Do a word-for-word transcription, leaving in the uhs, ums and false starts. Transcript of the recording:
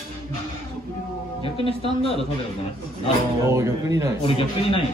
逆にスタンダード食べたことない。ああ、逆にない。俺逆にない。